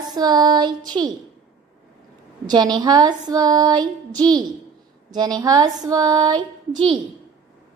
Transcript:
હસ્વઈ છી, જને હસ્વઈ જી, જને હસ્વઈ જી.